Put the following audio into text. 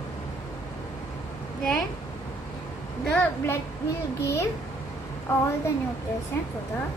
Then the blood will give all the nutrition to the